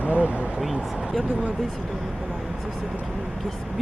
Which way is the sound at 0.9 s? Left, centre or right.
Centre.